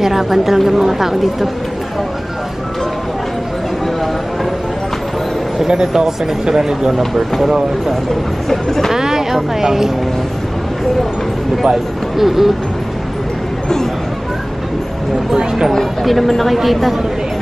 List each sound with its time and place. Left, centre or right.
0.0 s a woman's voice: centre
5.7 s a woman's voice: centre
8.5 s speech: centre
8.9 s a woman's voice: centre
11.6 s speech: centre
15.7 s speech: centre